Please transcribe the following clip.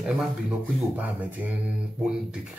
Ẹ má bínú pé Yorùbá mi ti ń pọ́n.